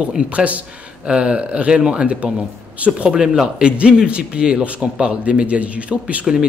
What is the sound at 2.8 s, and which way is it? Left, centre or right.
A man's voice, right.